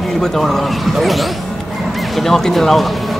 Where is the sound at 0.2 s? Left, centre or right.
Centre.